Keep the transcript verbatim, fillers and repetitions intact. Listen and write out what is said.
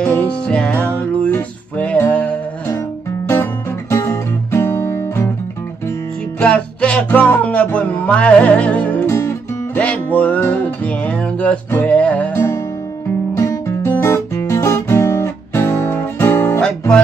Saint Louis Square. She got stuck on the mile that was in the square. I